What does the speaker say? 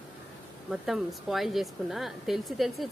మొత్తం స్పాయిల్ చేసుకున్నా. తెలిసి తెలిసి.